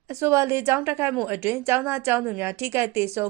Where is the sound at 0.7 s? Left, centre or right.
Right.